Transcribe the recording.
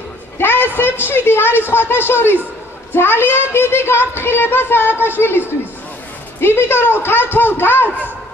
და ეს სიმშვიდე არის სხვათა შორის ძალიან დიდი გაფრთხილება სააკაშვილისთვის. იმიტომ რომ ქართულ კაცს.